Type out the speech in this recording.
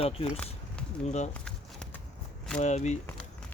Atıyoruz. Bunda bayağı bir.